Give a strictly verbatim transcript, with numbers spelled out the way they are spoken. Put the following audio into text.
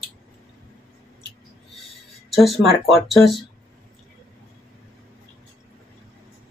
Jos Marco jos.